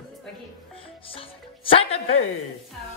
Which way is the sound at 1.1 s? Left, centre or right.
Centre.